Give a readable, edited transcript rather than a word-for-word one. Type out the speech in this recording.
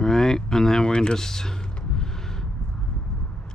All right, and then we're gonna just